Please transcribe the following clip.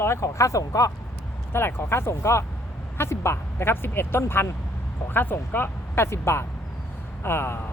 500 ขอค่าส่งก็ เท่าไหร่ขอค่าส่งก็ 50 บาทนะครับ11 ต้นพันขอค่าส่งก็ 80 บาท